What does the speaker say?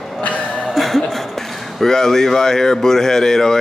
We got Levi here, Buddha Head 808.